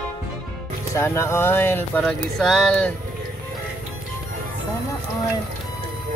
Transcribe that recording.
Sana oil para gisal. Sana oil.